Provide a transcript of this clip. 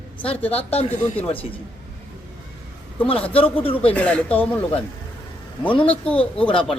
सारथे तर आत्ता आमची 2-3 वर्षाची. तुम्हाला हजारो कोटी रुपये मिळाले तेव्हा म्हणलो का आम्ही, म्हणूनच तो उघडा पडला.